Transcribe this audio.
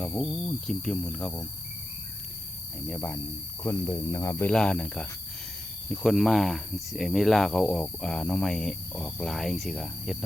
ครับโอ้กินเปียมหมุนครับผม ให้แม่บ้านคนเบิ่งนะครับ เวลานั่นก็ มีคนมาเวลาเขาออกหน่อไม้ออกหลายจังซี่ก็เฮ็ด